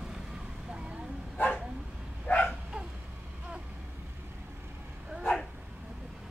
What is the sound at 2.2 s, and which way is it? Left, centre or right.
Dog, left.